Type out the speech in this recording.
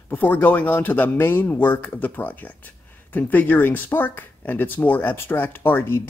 before going on to the main work of the project, configuring Spark and its more abstract RDD